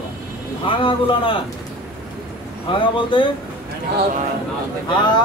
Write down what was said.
ভাঙাগুলো না, ভাঙা বলতে।